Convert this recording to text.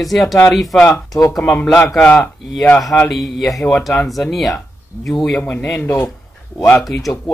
Taarifa toka Mamlaka ya Hali ya Hewa Tanzania juu ya mwenendo wa kilichokuwa.